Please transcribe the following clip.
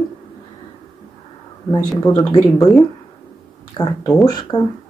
Значит, будут грибы, картошка.